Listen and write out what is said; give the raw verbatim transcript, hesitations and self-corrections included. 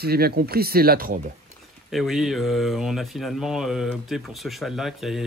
Si j'ai bien compris, c'est Latrobe. Et oui, euh, on a finalement euh, opté pour ce cheval-là qui a